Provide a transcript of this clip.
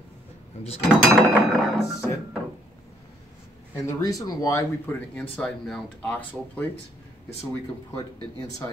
I'm just going to let that sit. And the reason why we put an inside mount axle plate is so we can put an inside